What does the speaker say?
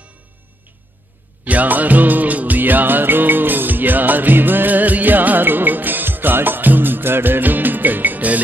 யாரோ யாரோ யாரிவர் யாரோ, காற்றும் கடலும் கட்டளை.